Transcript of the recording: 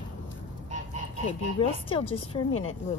Okay, be real still just for a minute, little.